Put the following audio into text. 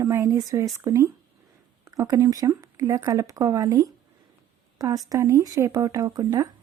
Mayonnaise వేసుకుని ఒక నిమిషం ఇలా కలుపుకోవాలి, పాస్తాని షేప్ అవుట్ అవ్వకుండా.